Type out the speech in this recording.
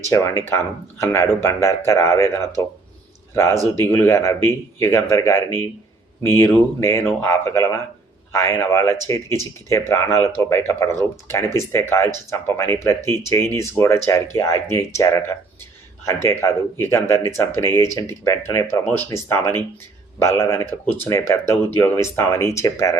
ఇచ్చేవాణ్ణి కాను అన్నాడు భండార్కర్ ఆవేదనతో. రాజు దిగులుగా నవ్వి, యుగంధర్ గారిని మీరు నేను ఆపగలమా? ఆయన వాళ్ళ చేతికి చిక్కితే ప్రాణాలతో బయటపడరు. కనిపిస్తే కాల్చి చంపమని ప్రతి చైనీస్ గూఢచారికి ఆజ్ఞ ఇచ్చారట. అంతేకాదు, యుగంధర్ని చంపిన ఏజెంట్కి వెంటనే ప్రమోషన్ ఇస్తామని, బల్ల వెనక కూర్చునే పెద్ద ఉద్యోగం ఇస్తామని చెప్పారట.